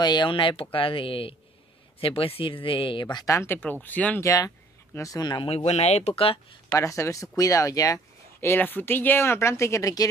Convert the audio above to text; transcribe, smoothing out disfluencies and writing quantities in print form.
A una época de, se puede decir, de bastante producción ya. No sé, una muy buena época para saber sus cuidados ya. La frutilla es una planta que requiere